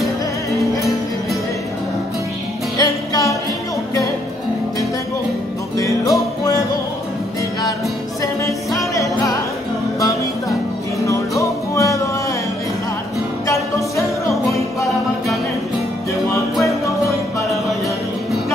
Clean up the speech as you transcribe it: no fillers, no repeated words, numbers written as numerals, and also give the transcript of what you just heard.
El cariño que te tengo no te lo puedo negar. Se me sale la babita y no lo puedo evitar. De Alto Cedro voy para Marcané, llego a Puerto voy para Miami.